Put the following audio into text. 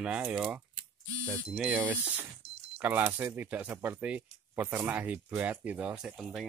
Yo. Dadine ya wis kelasnya tidak seperti peternak hebat gitu. Sing penting.